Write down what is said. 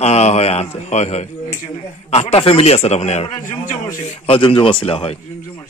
হয়, আঠটা ফেমিলি আছে তাৰমানে আৰু। হয়, জুমজুম আছিলে, হয়।